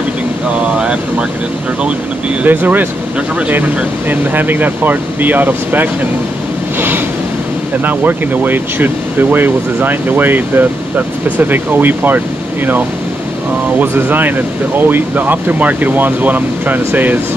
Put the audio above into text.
Everything aftermarket is, there's always going to be there's a risk. There's a risk for sure. In having that part be out of spec and not working the way it should, the way it was designed, the way that specific OE part, you know, was designed. And the OE, the aftermarket ones, what I'm trying to say is